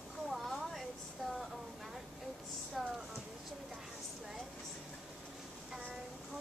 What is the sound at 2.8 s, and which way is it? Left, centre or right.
Speech, centre.